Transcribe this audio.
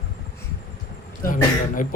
দারুণ দারুণ।